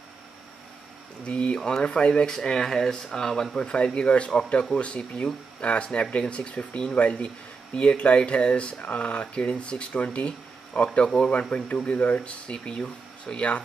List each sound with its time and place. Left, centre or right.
1.2 s speech: left
1.8 s speech: left
2.2 s speech: centre
3.5 s speech: left
11.1 s speech: centre
11.5 s speech: left